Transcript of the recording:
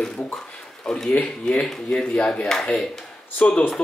Book और ये दिया गया है। सो दोस्तों।